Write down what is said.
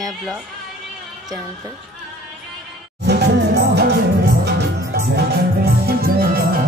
नया blog channel पर।